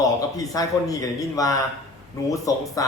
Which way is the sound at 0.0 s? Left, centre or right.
Centre.